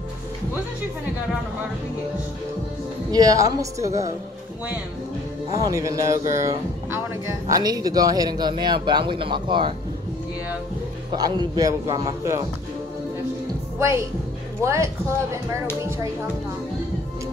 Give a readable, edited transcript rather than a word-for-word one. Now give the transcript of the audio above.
Wasn't you finna go down to Myrtle Beach? Yeah, I'm gonna still go. When? I don't even know, girl. I wanna go. I need to go ahead and go now, but I'm waiting on my car. Yeah. I need to be able to drive myself. Wait, what club in Myrtle Beach are you talking about?